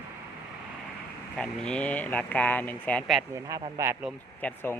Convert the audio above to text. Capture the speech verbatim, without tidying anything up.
คันนี้ราคา หนึ่งแสนแปดหมื่นห้าพัน บาทรวมจัดส่ง